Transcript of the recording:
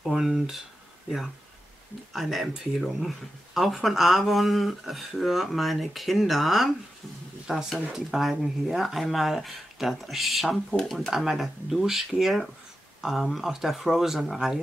Und ja, eine Empfehlung. Auch von Avon für meine Kinder. Das sind die beiden hier. Einmal das Shampoo und einmal das Duschgel aus der Frozen-Reihe.